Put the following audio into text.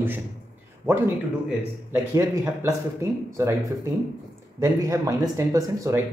What you need to do is, like here we have plus 15, so write 15. Then we have minus 10%, so write